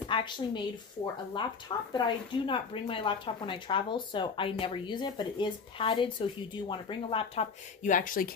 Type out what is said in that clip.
Actually made for a laptop, but I do not bring my laptop when I travel, so I never use it, but it is padded, so if you do want to bring a laptop, you actually